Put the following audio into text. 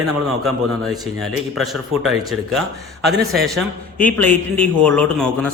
നമ്മൾ നോക്കാൻ പോകുന്നതെന്ന് വെച്ച് കഴിഞ്ഞാൽ ഈ പ്രഷർ ഫൂട്ട് അഴിച്ചെടുക്കുക. അതിനുശേഷം ഈ പ്ലേറ്റിന്റെ ഈ ഹോളിലോട്ട് നോക്കുന്ന